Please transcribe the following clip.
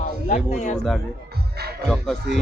એ બહુ જોરદાર છે ચોક્કસથી.